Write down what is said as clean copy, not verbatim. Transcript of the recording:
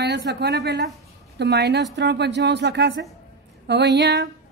Minus લખવાના પહેલાં, તો -3/5 લખાશે. હવે અહીંયા.